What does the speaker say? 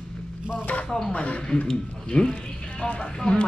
បងក៏សុំមិញបងក៏សុំ។